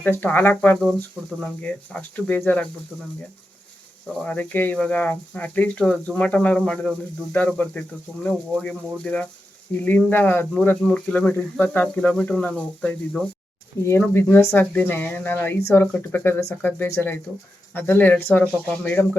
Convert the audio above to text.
ಮತ್ತು ಸ್ಟಾಲ್ ಹಾಕ್ಬಾರ್ದು ಅನಿಸ್ಬಿಡ್ತು ನನಗೆ, ಅಷ್ಟು ಬೇಜಾರಾಗ್ಬಿಡ್ತು ನನಗೆ. ಸೊ ಅದಕ್ಕೆ ಇವಾಗ ಅಟ್ಲೀಸ್ಟು ಝೊಮ್ಯಾಟೋನಾದ್ರು ಮಾಡಿದ್ರೆ ಒಂದಿಷ್ಟು ದುಡ್ಡಾದ್ರು ಬರ್ತಿತ್ತು. ಸುಮ್ಮನೆ ಹೋಗಿ 3 ದಿನ ಇಲ್ಲಿಂದ 13 13 ಕಿಲೋಮೀಟ್ರ್, 26 ಕಿಲೋಮೀಟ್ರ್ ನಾನು ಹೋಗ್ತಾ ಇದ್ದಿದ್ದು. ಏನು ಬಿಸ್ನೆಸ್ ಆಗದೇನೆ ನಾನು 5,000 ಕಟ್ಟಬೇಕಾದ್ರೆ ಸಖತ್ ಬೇಜಾರಾಯಿತು. ಅದರಲ್ಲೇ 2,000 ಪಾಪ ಮೇಡಮ್.